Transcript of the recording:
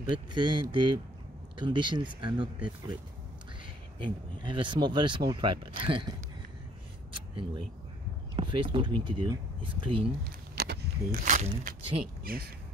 But the conditions are not that great. Anyway, I have a small, very small tripod. Anyway, first what we need to do is clean this chain, yes?